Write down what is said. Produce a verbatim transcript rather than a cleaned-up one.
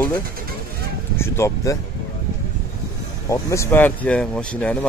Bo'ldi. Shu topda oltmish partiya mashinani.